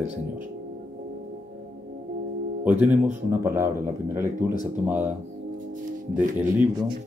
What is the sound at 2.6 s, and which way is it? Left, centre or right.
Speech, centre.